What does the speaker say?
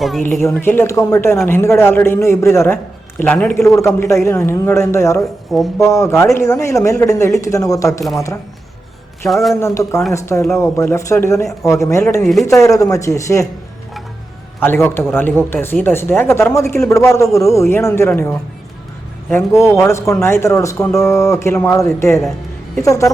Okay, ಇಲ್ಲಿಗೆ ಒಂದು kill ಎತ್ಕೊಂಡ್ಬಿಟ್ಟೆ ನಾನು. ಹಿಂದ್ಗಡೆ ಆಲ್ರೆಡಿ ಇನ್ನೂ ಇಬ್ಬರಿದ್ದಾರೆ. ಇಲ್ಲಿ 12 ಕಿಲ್ ಕೂಡ ಕಂಪ್ಲೀಟ್ ಆಗಿದೆ. ನಾನು ಹಿಂದ್ಗಡೆಯಿಂದ ಯಾರೋ ಒಬ್ಬ ಗಾಡೀಲಿದ್ದಾನೆ, ಇಲ್ಲ ಮೇಲ್ಗಡೆಯಿಂದ ಇಳಿತಿದ್ದಾನೆ ಗೊತ್ತಾಗ್ತಿಲ್ಲ ಮಾತ್ರ. ಕೆಳಗಡೆಯಿಂದ ಅಂತೂ ಕಾಣಿಸ್ತಾ ಇಲ್ಲ. ಒಬ್ಬ ಲೆಫ್ಟ್ ಸೈಡ್ ಇದ್ದಾನೆ. ಓಕೆ, ಮೇಲ್ಗಡೆಯಿಂದ ಇಳಿತಾ ಇರೋದು ಮಚ್ಚಿ. ಸಿ, ಅಲ್ಲಿಗೆ ಹೋಗ್ತಾ ಗುರು, ಅಲ್ಲಿಗೆ ಹೋಗ್ತಾ ಸೀದಾ ಸೀದಾ. ಯಾಕೆ ಧರ್ಮದ ಕಿಲ್ ಬಿಡಬಾರ್ದು ಗುರು, ಏನಂತೀರ ನೀವು? ಹೆಂಗೋ ಹೊಡೆಸ್ಕೊಂಡು ನಾಯಿ ಥರ ಹೊಡೆಸ್ಕೊಂಡು ಕಿಲ್ ಮಾಡೋದು ಇದ್ದೇ ಇದೆ ಈ ಥರ.